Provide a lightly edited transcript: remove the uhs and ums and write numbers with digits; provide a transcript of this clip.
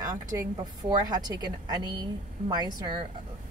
Acting before I had taken any Meisner.